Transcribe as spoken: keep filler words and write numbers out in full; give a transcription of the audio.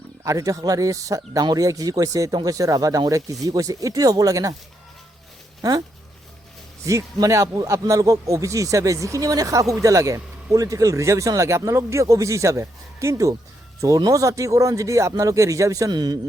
আদিত্য খাখলাৰী চা- ডাঙৰীয়াই যি কৈছে, টংকেশ্বৰ ৰাভা ডাঙৰীয়াই কি যি কৈছে, এইটোৱে হ'ব লাগে না। হা, যি মানে আপো- আপোনালোকক অ' বি চি হিচাপে যিখিনি মানে সা সুবিধা লাগে, পলিটিকেল ৰিজাৰ্ভেশ্যন লাগে, আপোনালোক দিয়ক অ' বি চি হিচাপে। কিন্তু জনজাতিকৰণ যদি আপোনালোকে ৰিজাৰ্ভেশ্যন।